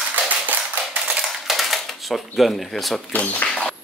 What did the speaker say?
Shotgun ya, kayak shotgun.